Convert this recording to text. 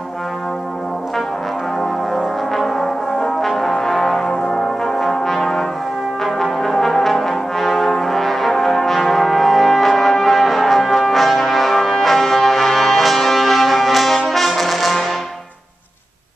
(no speech)